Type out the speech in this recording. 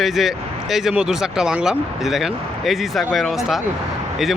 এই যে মধুর চাকটা ভাঙলাম, এই যে দেখেন, এই যে ইসাক ভাইয়ের অবস্থা, এই যে।